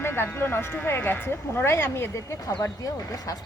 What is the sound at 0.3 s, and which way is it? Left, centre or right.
Speech, left.